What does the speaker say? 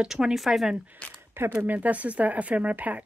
25 and peppermint. This is the ephemera pack.